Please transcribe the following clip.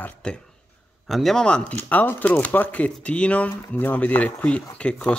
Carte. Andiamo avanti, altro pacchettino, andiamo a vedere qui che cosa.